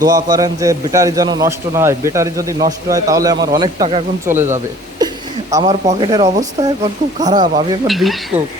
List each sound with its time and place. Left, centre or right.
0.0 s a man's voice: centre
7.9 s speech: centre